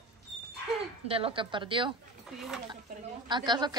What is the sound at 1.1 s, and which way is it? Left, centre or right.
Speech, centre.